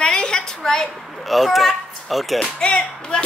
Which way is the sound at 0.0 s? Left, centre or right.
Centre.